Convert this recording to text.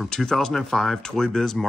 From 2005 Toy Biz.